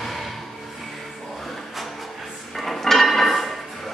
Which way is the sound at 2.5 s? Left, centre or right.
Centre.